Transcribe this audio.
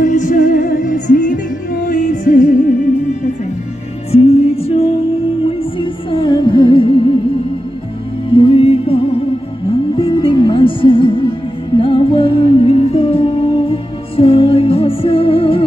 相似的愛情，多謝，始終會消失去。每個冷冰的晚上，那溫暖都在我心。